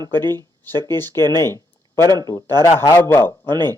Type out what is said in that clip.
કરી શકીશ કે નહીં, પરંતુ તારા હાવભાવ અને